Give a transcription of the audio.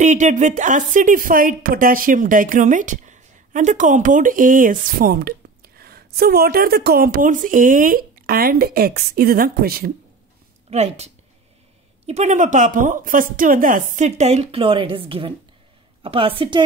Treated with acidified potassium dichromate and the compound A is formed. So what are the compounds A and X? இதுதான் question. Right. இப்போ நம்ம பார்ப்போம். First வந்து acetyl chloride is given. அப்போ acetyl